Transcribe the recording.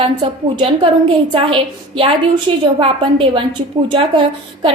पूजन करून घ्यायचं आहे. या दिवशी जेव्हा आपण देवांची पूजा